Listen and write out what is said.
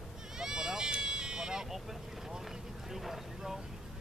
Left foot out, open. 1, 2, 0.